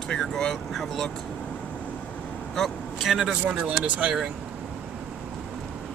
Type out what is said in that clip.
Figure go out and have a look. Oh, Canada's Wonderland is hiring.